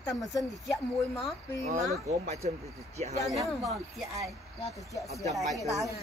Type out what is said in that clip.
តែម៉ាស៊ីនត្រជាក់មួយមកពីរមក លោកគ្រូបាច់សិនត្រជាក់ហើយ បងត្រជាក់ហើយ ចាត្រជាក់ អត់ចាំបាច់។